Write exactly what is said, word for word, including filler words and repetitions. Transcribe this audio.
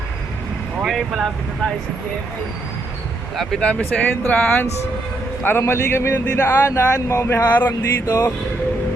Okay, malapit na tayo sa G M A. Lapit namin sa entrance. Para mali kami ng dinaanan, mga may harang dito.